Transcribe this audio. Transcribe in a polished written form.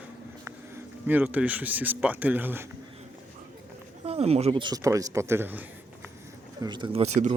Міротелі щось всі спати лягли. А може бути, що справді спати лягли. Це вже так 22.